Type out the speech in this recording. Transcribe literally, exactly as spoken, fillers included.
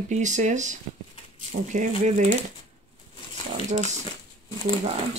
Pieces, okay, with it. So I'll just do that.